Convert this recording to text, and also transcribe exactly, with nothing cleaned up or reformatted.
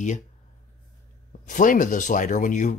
Flame of this lighter when you